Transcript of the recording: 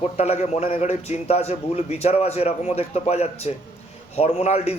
লাগে, মনে নেগেটিভ চিন্তা আছে, ভুল বিচারও আছে, এরকমও দেখতে পাওয়া যাচ্ছে। হরমোনাল।